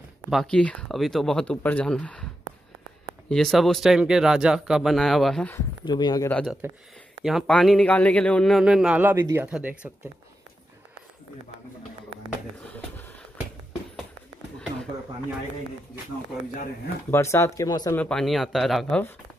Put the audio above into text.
बाकी अभी तो बहुत ऊपर जाना है। ये सब उस टाइम के राजा का बनाया हुआ है, जो भी यहाँ के राजा थे। यहाँ पानी निकालने के लिए उन्होंने नाला भी दिया था, देख सकते हैं। ये बाद में बनाया होगा भाई, देख सकते हैं। उतना ऊपर पानी आएगा ही नहीं जितना ऊपर अभी जा रहे हैं। बरसात के मौसम में पानी आता है राघव।